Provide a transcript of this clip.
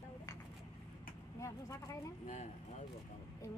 আপনি চাটা খাই না? হ্যাঁ।